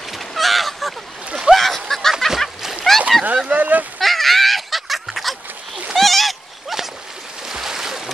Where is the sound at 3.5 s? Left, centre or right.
Right.